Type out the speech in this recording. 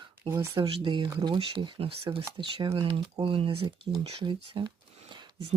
У вас завжди є гроші, їх на все вистачає, вони ніколи не закінчуються.